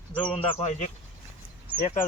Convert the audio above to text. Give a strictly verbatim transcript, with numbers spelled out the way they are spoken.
जवळून दाखवायचे एका.